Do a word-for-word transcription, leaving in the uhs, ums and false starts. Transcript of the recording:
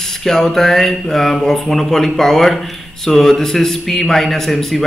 क्या होता है of monopoly power? So this is P minus M C.